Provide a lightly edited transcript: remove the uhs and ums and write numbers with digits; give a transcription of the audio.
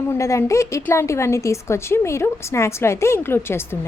ఉండదంటే ఇట్లాంటివన్నీ తీసుకొచ్చి మీరు స్నాక్స్లో అయితే ఇంక్లూడ్ చేస్తుండండి.